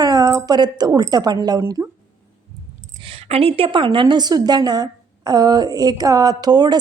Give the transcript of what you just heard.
परत उलटं पान लावून घेऊ. आणि त्या पानांनासुद्धा ना एक थोडं.